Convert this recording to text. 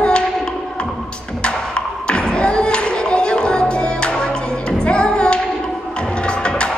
Tell them that you want it, want it. Tell them.